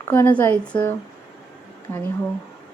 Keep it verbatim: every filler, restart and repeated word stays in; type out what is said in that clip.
पटकन जायचं. आणि हो.